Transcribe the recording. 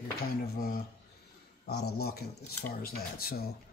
You're kind of out of luck as far as that. So.